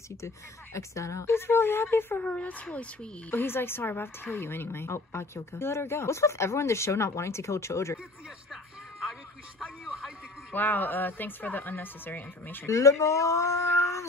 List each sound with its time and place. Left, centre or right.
0.7 s a woman's voice: left
2.1 s speech: left
3.3 s a woman's voice: left
9.6 s a sound: centre
10.5 s a woman's voice: left
12.6 s speech: left